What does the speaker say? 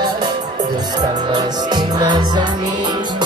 Deus ta lastima a mi.